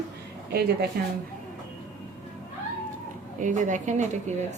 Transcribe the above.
এই যে দেখেন, এই যে দেখেন এটা কি।